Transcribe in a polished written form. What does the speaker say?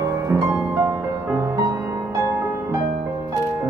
(no speech)